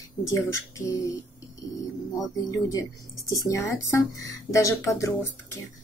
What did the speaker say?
Девушки и молодые люди стесняются, даже подростки.